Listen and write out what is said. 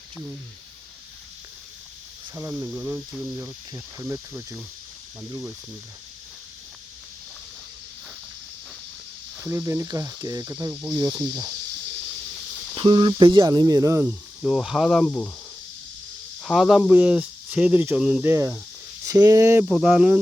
지금 살았는 거는 지금 이렇게 8m로 지금 만들고 있습니다. 풀을 베니까 깨끗하게 보기 좋습니다. 풀을 베지 않으면은 요 하단부에 새들이 쫓는데 새보다는.